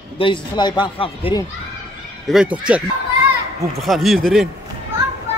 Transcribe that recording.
Deze glijbaan gaan we erin. Je weet toch, check. We gaan hier erin.